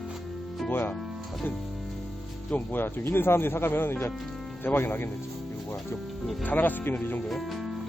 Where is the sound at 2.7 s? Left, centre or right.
Left.